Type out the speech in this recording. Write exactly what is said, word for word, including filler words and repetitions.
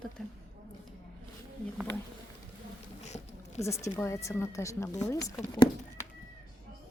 Якби застібається вона теж на блискавку.